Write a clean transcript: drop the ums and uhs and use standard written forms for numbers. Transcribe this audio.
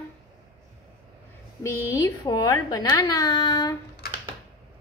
B for banana.